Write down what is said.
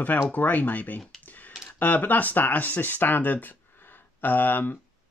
Peveril Grey maybe. But that's that. That's the standard.